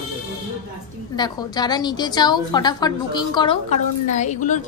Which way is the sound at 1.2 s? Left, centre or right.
Centre.